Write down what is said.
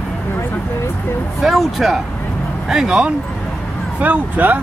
Filter! Hang on. Filter?